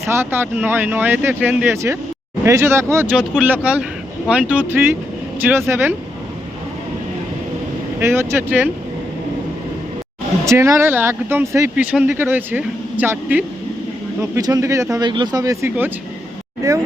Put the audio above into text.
7, 8, 9, 9-তে train দিয়েছে। এই যে দেখো যোধপুর লোকাল 12307, এই হচ্ছে ট্রেন। জেনারেল একদম সেই পিছন দিকে রয়েছে 4টি, তো পিছন দিকে যেতে হবে। এগুলো সব এসি কোচ।